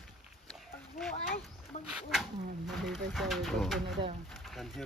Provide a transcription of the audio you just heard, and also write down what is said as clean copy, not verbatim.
Pagbuay, bag-o. Malipay siya, bago na daw.